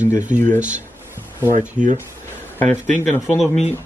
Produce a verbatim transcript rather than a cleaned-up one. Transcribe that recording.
The V U S right here. I have Tinka in front of me.